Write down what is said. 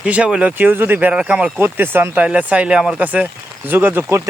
হিসাব হইলো, কেউ যদি ভেড়ার খামার করতে চান তাহলে চাইলে আমার কাছে যোগাযোগ করতে।